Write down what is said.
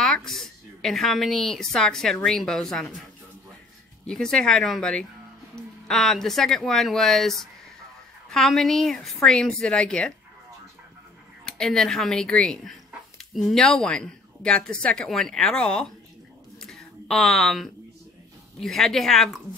Socks and how many socks had rainbows on them. You can say hi to him, buddy. The second one was how many frames did I get? And then how many green? No one got the second one at all. You had to have